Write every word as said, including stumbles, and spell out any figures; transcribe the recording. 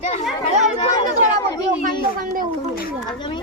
ওখান দিয়ে ওখান দিয়ে।